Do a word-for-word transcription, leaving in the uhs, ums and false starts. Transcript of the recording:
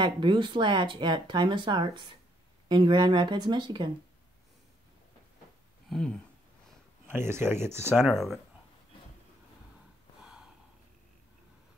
Bruce Latch at Timus Arts in Grand Rapids, Michigan. Hmm. I just gotta get the center of it.